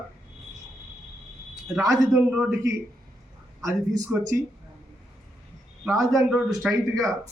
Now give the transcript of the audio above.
రాజధాని రోడ్డుకి అది తీసుకొచ్చి రాజధాని రోడ్డు స్ట్రైట్గా.